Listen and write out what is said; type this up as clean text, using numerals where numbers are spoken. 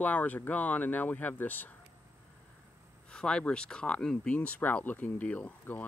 Flowers are gone, and now we have this fibrous cotton beansprout looking deal going